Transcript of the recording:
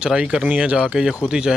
चराई करनी है जाके, ये खुद ही जाएँ।